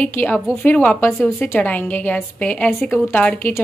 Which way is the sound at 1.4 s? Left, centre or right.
Left.